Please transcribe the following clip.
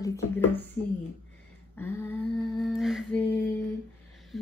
Olha que gracinha. Ave.